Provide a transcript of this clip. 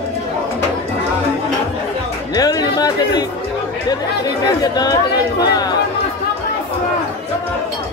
Neurismar, você brinca de dança, Neurismar.